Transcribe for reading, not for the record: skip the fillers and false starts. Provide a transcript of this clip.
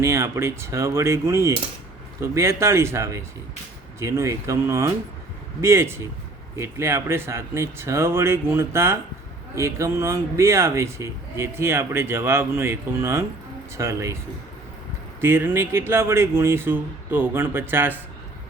ને આપણે 6 વડે ગુણીએ તો 42 આવે છે, જેનો એકમનો અંક 2 છે. એટલે આપણે 7ને 6 વડે ગુણતા એકમનો અંક 2 આવે છે, જેથી આપણે જવાબનો એકમનો અંક 6 લઈશું. 13ને કેટલા વડે ગુણીશું તો 49.